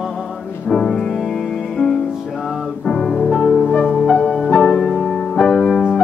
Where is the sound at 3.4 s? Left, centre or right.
Centre.